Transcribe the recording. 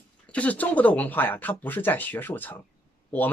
就是中国的文化呀，它不是在学术层，我们。